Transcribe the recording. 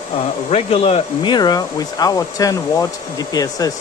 Regular mirror with our 10 watt DPSS.